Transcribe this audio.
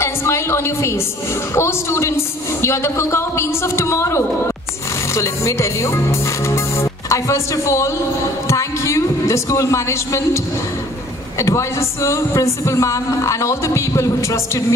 And smile on your face. Oh students, you are the cocoa beans of tomorrow. So let me tell you. I first of all thank you, the school management, advisor sir, principal ma'am, and all the people who trusted me.